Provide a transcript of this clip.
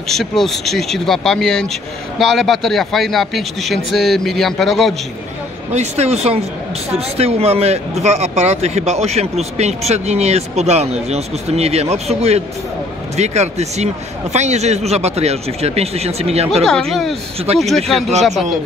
3 plus 32 pamięć, no ale bateria fajna, 5000 mAh. No i z tyłu mamy dwa aparaty, chyba 8 plus 5, przedni nie jest podany, w związku z tym nie wiem. Obsługuje dwie karty SIM. No fajnie, że jest duża bateria rzeczywiście, 5000 mAh. No tak, no jest przy takim duży ekran, duża wyświetlaczu.